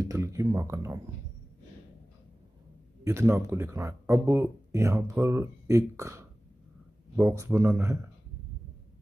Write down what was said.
शीतल की माँ का नाम, इतना आपको लिखना है। अब यहाँ पर एक बॉक्स बनाना है।